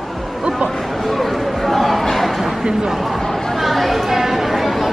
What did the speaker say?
Upo.